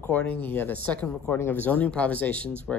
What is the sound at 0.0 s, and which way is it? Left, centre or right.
Speech, centre.